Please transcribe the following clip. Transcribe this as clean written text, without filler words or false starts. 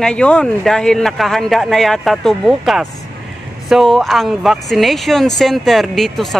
Ngayon, dahil nakahanda na yata to bukas. So, ang vaccination center dito sa